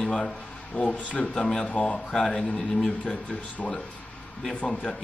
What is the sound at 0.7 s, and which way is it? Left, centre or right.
Speech, left.